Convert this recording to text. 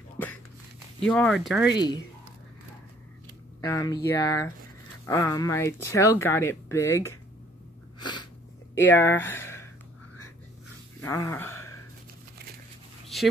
You are dirty. Yeah. My tail got it big. Yeah. She